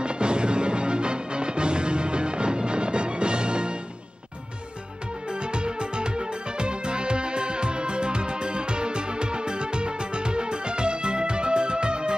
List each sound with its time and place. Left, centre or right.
0.0 s music: right
5.5 s music: right